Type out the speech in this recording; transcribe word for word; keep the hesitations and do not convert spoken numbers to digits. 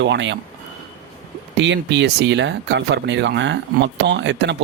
ஆணையம் டிஎன்பிஎஸ்சியில் கால்ஃபார் பண்ணியிருக்காங்க. மொத்தம் எத்தனை?